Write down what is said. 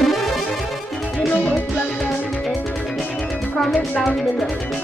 You know who Blanca is? Comment down below.